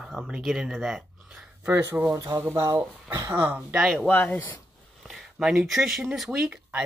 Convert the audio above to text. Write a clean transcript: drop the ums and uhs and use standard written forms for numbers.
I'm going to get into that. First, we're going to talk about diet-wise. My nutrition this week, I